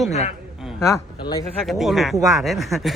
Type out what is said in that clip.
เนี่ยนะ อะไรข้างๆกตี โอ้ลูกผู้ว่าได้นะ